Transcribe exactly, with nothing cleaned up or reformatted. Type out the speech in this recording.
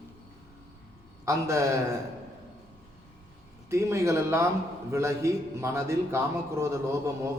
அந்த தீமைகளெல்லாம் விலகி மனதில் காமக்ரோத லோப மோக.